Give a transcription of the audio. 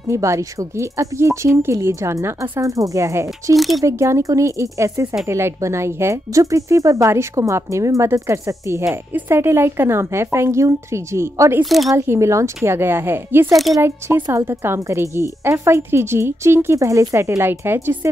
कितनी बारिश होगी, अब ये चीन के लिए जानना आसान हो गया है। चीन के वैज्ञानिकों ने एक ऐसे सैटेलाइट बनाई है जो पृथ्वी पर बारिश को मापने में मदद कर सकती है। इस सैटेलाइट का नाम है फेंगयुन 3G और इसे हाल ही में लॉन्च किया गया है। ये सैटेलाइट 6 साल तक काम करेगी। FI-3G चीन की पहले सैटेलाइट है जिससे